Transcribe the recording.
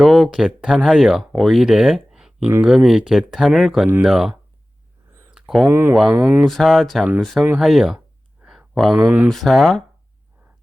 개탄하여 5일에 임금이 개탄을 건너 공왕흥사 잠성하여 왕흥사.